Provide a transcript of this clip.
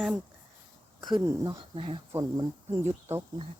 ำขึ้นเนาะนะคะ ฝนมันเพิ่งหยุดตกนะคะ